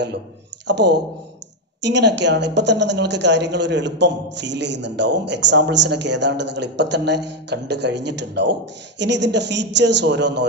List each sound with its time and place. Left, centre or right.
0.7 s a woman's voice: right